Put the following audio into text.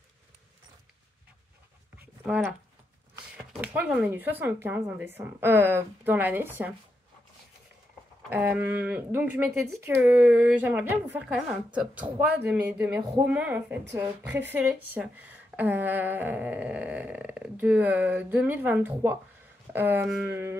Voilà. Donc, je crois que j'en ai lu 75 en décembre, dans l'année. Donc je m'étais dit que j'aimerais bien vous faire quand même un top 3 de mes romans en fait préférés de 2023.